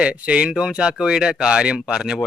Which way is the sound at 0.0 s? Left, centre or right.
Right.